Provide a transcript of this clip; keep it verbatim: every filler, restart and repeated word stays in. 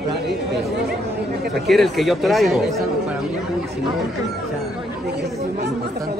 O sea, quiere el que yo traigo. Es algo para mí muy simbólico, o sea, es importante.